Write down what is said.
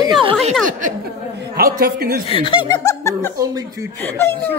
I know. How tough can this be? There are only two choices.